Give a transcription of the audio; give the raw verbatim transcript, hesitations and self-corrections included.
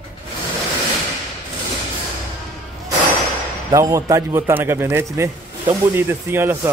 Dá uma vontade de botar na caminhonete, né? Tão bonita assim, olha só.